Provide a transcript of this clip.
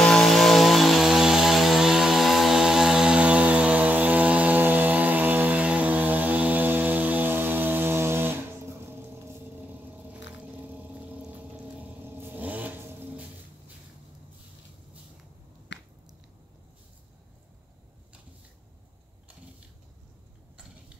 (no speech)